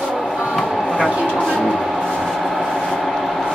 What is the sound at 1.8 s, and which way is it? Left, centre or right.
Vehicle, centre.